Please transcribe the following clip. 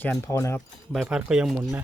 แกนเพลานะครับ ใบพัดก็ยังหมุนนะ